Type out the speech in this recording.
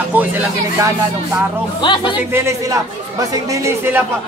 Ako silang ginikanan og tarong. Basing dili sila pa.